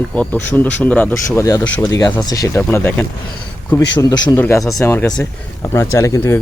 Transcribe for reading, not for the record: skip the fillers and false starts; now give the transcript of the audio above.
কত সুন্দর সুন্দর আদর্শবাদী গাছ আছে সেটা আপনারা দেখেন। খুবই সুন্দর সুন্দর গাছ আছে আমার কাছে, আপনারা চাইলে কিন্তু।